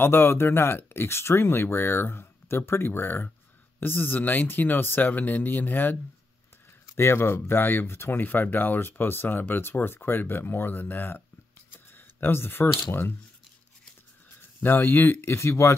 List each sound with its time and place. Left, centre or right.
0.0 s speech: left
7.0 s speech: left
14.4 s speech: left
15.3 s speech: left